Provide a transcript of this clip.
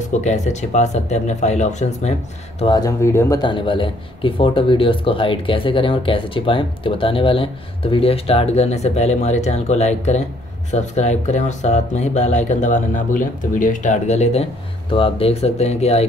को कैसे छिपा सकते हैं अपने फाइल ऑप्शंस में, तो आज हम वीडियो में बताने वाले हैं कि फ़ोटो वीडियोस को हाइड कैसे करें और कैसे छिपाएं, तो बताने वाले हैं। तो वीडियो स्टार्ट करने से पहले हमारे चैनल को लाइक करें, सब्सक्राइब करें और साथ में ही बेल आइकन दबाना ना भूलें। तो वीडियो स्टार्ट कर लेते हैं। तो आप देख सकते हैं कि आई